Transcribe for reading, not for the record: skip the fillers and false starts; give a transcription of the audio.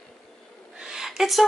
It's a